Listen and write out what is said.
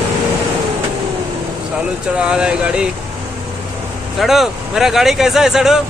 सालू चला रहा है गाड़ी। साड़ो मेरा गाड़ी कैसा है साड़ो?